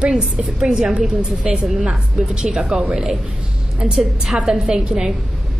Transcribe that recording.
If it brings young people into the theatre, then we've achieved our goal, really. And to have them think, you know,